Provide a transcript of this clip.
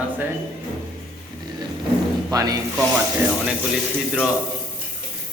আছে, পানি কম আছে, অনেকগুলি ছিদ্র।